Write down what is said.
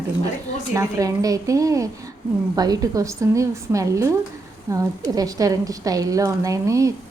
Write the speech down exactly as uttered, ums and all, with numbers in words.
నా ఫ్రెండ్ అయితే బయటకు వస్తుంది స్మెల్, రెస్టారెంట్ స్టైల్లో ఉన్నాయని.